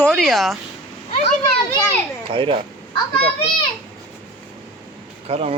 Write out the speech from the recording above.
Zor ya. Kayra. Bir dakika. Karan.